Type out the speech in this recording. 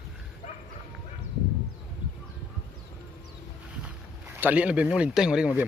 Caliak lah, Bem, nyo linteh mari, Bem.